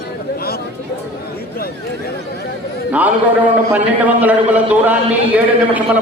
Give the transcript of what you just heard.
నాలుగో రౌండ్ 1200 అడుగుల దూరాన్ని 7 నిమిషముల.